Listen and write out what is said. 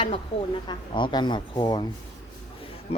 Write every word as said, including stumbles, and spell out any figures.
การหมักโคลนนะคะ อ๋อการหมักโคลน